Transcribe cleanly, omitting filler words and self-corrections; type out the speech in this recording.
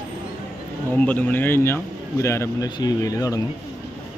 9 മണി കഴിഞ്ഞാൽ ഗുരുവായൂരപ്പന്റെ ശീവേലി തുടങ്ങും.